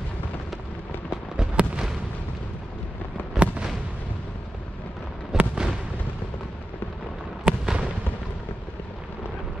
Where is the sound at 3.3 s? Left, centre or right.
Centre.